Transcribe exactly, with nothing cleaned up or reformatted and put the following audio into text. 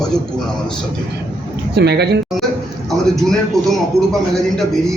যোগাযোগ করুন আমাদের সাথে। ম্যাগাজিন। আমাদের জুনের প্রথম অপরূপা ম্যাগাজিনটা বেরিয়ে।